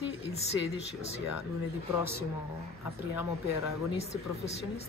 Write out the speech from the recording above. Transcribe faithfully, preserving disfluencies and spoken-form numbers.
Il sedici, ossia lunedì prossimo, apriamo per agonisti e professionisti.